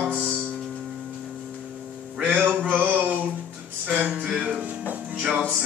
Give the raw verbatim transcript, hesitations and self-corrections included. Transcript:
Railroad detective jumps.